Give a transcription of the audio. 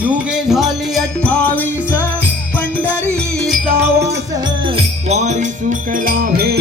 युगे झाली 28, पंढरीचा वास, वारी सुख लाभे.